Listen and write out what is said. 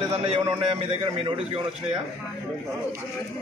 ఏమైనా ఉన్నాయా మీ దగ్గర? మీ నోటీస్కి ఏమైనా వచ్చినాయా?